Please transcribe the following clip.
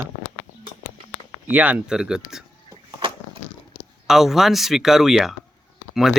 या अंतर्गत आव्हान स्वीकारूया मध्ये.